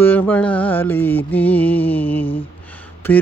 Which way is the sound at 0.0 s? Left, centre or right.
Centre.